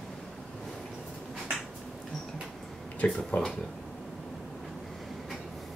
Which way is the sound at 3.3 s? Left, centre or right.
Left.